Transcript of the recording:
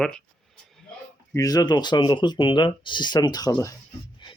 Var. %99 bunda sistem tıkalı.